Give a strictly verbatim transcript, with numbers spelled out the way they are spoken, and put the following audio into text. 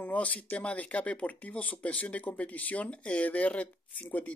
Un nuevo sistema de escape deportivo, suspensión de competición eh, D R cincuenta y